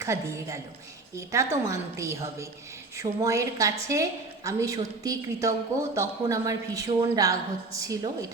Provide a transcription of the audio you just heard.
দিয়ে গেল, এটা তো মানতেই হবে। সময়ের কাছে আমি সত্যিই কৃতজ্ঞ। তখন আমার ভীষণ রাগ হচ্ছিল। এটা।